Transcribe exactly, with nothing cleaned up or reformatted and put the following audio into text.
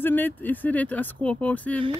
Isn't it? Isn't it a scope out, see me?